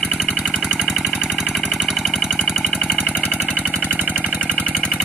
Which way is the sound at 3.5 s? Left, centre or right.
Centre.